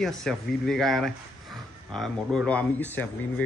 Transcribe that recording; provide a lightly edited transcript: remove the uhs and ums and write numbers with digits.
Cerwin Vega đây. Một đôi loa Mỹ Cerwin.